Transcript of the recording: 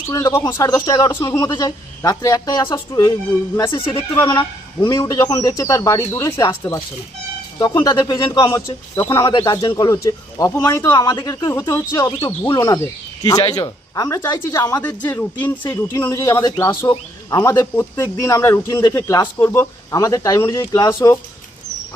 Student কখন 10:30 11টার সময় ঘুমোতে যায়, রাত্রে 1টায় আসা মেসেজ সে দেখতে পাবে না। ঘুমিয়ে উঠে যখন দেখছে তার বাড়ি দূরে, সে আসতে পারছে না, তখন তাদের প্রেজেন্ট কম হচ্ছে, তখন আমাদের গার্জেন কল হচ্ছে, অপমানিত আমাদেরকে হতে হচ্ছে, অথচ ভুল ওনাদের। কি চাইছো? আমরা চাইছি যে আমাদের যে রুটিন, সেই রুটিন অনুযায়ী আমাদের ক্লাস হোক। আমাদের প্রত্যেক দিন আমরা রুটিন দেখে ক্লাস করব, আমাদের টাইম অনুযায়ী ক্লাস হোক।